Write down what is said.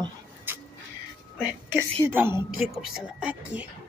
Ouais, qu'est-ce qui est dans mon pied comme ça là? Ok.